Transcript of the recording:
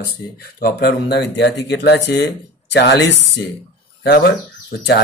છે. તો આપણા રૂમના વિદ્યાર્થી કેટલા છે? 40 છે, બરાબર? તો